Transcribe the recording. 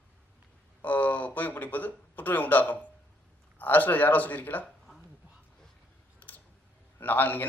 புகைப்பிடிப்பது புற்றுநோய் உண்டாக்கும். அரசில் யாராவது சொல்லியிருக்கீங்களா? நான் நீங்கள்.